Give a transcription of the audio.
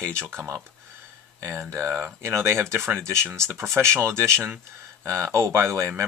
Page will come up. And, you know, they have different editions. The professional edition, oh, by the way,